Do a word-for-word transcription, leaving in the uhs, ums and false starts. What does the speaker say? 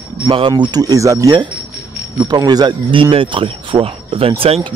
Makambo tu eza bien. Lupango eza dix mètres fois vingt-cinq.